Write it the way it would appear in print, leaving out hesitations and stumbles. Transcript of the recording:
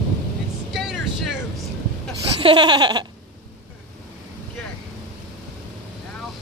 It's skater shoes! Okay. Now.